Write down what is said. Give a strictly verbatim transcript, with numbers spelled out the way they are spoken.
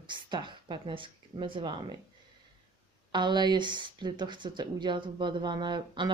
vztah partnerský mezi vámi. Ale jestli to chcete udělat oba dva na, a na